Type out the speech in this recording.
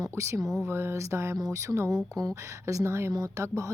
Усі мови знаємо, усю науку знаємо, так багато.